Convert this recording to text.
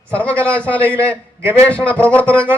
സർവകലാശാലയിലെ ഗവേഷണ പ്രവർത്തനങ്ങൾ.